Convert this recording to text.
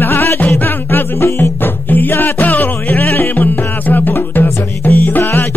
Alhaji ɗan azumi ya taho ya yi munna saboda sarki zaki.